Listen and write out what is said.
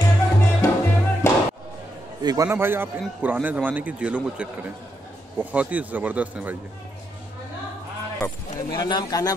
एक बार ना भाई आप इन पुराने ज़माने की जेलों को चेक करें, बहुत ही ज़बरदस्त हैं भाई ये। मेरा नाम कान्हा।